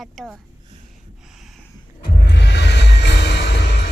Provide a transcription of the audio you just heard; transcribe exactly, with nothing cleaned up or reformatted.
Tuh.